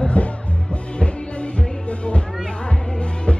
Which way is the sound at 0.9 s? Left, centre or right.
Left.